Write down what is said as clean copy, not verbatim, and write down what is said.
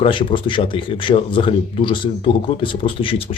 Краще простучати їх. Якщо взагалі дуже сильно туго крутиться, простучіть спочатку.